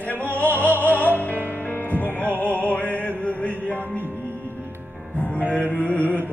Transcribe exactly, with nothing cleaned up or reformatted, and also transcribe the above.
ても凍える闇に触れる。